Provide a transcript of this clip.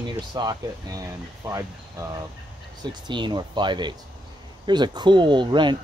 Socket and 16 or 5/8. Here's a cool wrench.